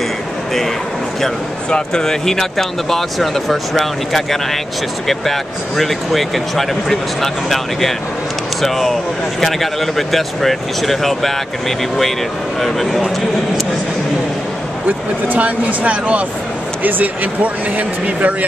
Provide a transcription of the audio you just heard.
De noquearlo. So after he knocked down the boxer on the first round, he got kind of anxious to get back really quick and try to pretty much knock him down again. So he kind of got a little bit desperate. He should have held back and maybe waited a little bit more. With the time he's had off, is it important to him to be very